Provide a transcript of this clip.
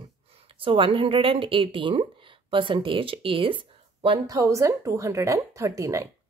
So 118 percentage is 1239.